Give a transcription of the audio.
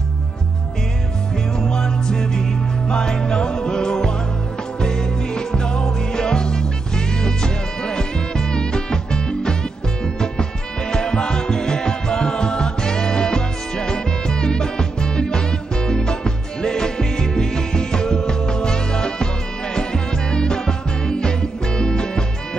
If you want to be my number one, let me know your future plan. Never, ever, ever stray. Let me be your lover man.